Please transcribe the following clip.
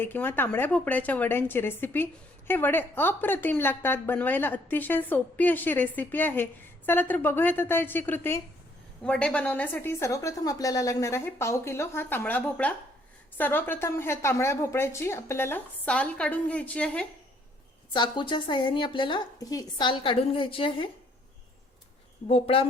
किंवा तांबड्या भोपळ्याच्या वड्यांची रेसिपी. हे वडे अप्रतिम लागतात, बनवायला अतिशय सोपी अशी रेसिपी आहे. चला तर बघूयात आता याची कृती. वडे बनवण्यासाठी सर्वप्रथम आपल्याला लागणार आहे पाव किलो हा तांबडा भोपळा. सर्वप्रथम ह्या तांबड्या भोपळ्याची आपल्याला साल काढून घ्यायची आहे. चाकूच्या साह्याने आपल्याला ही साल काढून घ्यायची आहे. भोपळा.